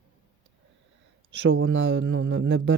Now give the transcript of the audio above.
Що вона, ну, не бере.